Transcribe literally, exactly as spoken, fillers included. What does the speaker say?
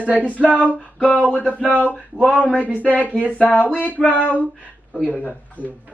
Take it slow, go with the flow, won't make mistake, it's how we grow. Oh yeah, yeah. yeah.